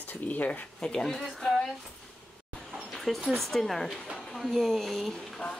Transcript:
To be here again. Christmas dinner. Yay.